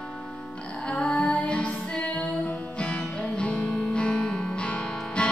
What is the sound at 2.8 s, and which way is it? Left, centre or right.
Music, left.